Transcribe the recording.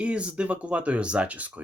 І з дивакуватою зачіскою.